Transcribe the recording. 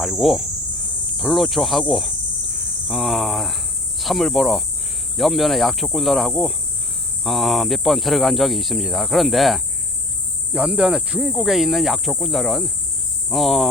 알고 불로초하고 삼을 보러 연변의 약초꾼들하고 몇 번 들어간 적이 있습니다. 그런데 연변에 중국에 있는 약초꾼들은